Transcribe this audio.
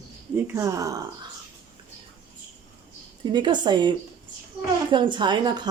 นี่ค่ะ ทีนี้ก็ใส่ เครื่องใช้นะคะ